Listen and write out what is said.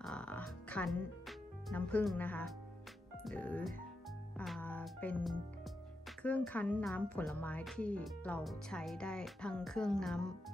คั้น น้ำผึ้งนะคะ หรือ เป็น เครื่องคั้นน้ำผลไม้ที่เราใช้ได้ทั้งเครื่องน้ำ